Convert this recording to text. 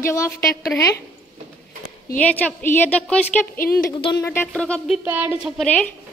जवाब ट्रैक्टर है ये देखो इसके इन दोनों ट्रैक्टरों का भी पैड छप रहे।